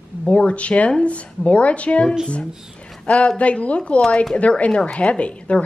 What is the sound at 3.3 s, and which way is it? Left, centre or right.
Speech, left.